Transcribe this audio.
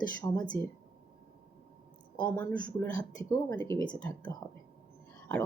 সমাজের অমানুষগুলোর হাত থেকেও আমাদেরকে বেঁচে থাকতে হবে। আর।